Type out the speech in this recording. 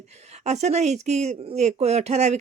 असं नाहीच की एक ठराविक.